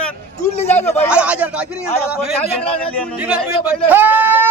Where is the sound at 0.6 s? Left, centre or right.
Left.